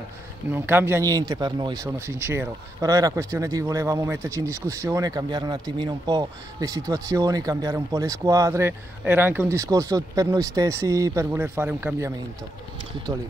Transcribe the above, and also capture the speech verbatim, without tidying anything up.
Non cambia niente per noi, sono sincero, però era questione di volevamo metterci in discussione, cambiare un attimino un po' le situazioni, cambiare un po' le squadre, era anche un discorso per noi stessi per voler fare un cambiamento, tutto lì.